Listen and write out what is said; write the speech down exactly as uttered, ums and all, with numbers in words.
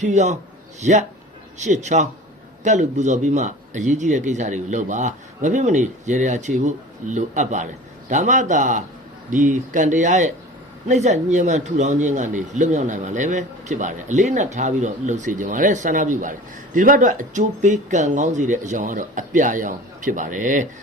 ဖြူရောင်ရက်ရှစ်ချောင်းကပ်လှူပူဇော်ပြီးမှအရေးကြီးတဲ့ကိစ္စတွေကိုလုပ်ပါ။မဖြစ်မနေယတြာချေဖို့လိုအပ်ပါတယ်ဒါမှသာဒီကံတရားရဲ့နှိပ်စက်ညှဉ်းပန်းထူထောင်ခြင်းကနေလွတ်မြောက်နိုင်မှာလည်းပဲဖြစ်ပါတယ်အလေးနဲ့ထားပြီးတော့လုပ်စေချင်ပါတယ်ဆန္ဒပြုပါတယ်ဒီတစ်ပတ်အတွက်အကျိုးပေးကံကောင်းစေတဲ့အရောင်ကတော့အပြာရောင်ဖြစ်ပါတယ်။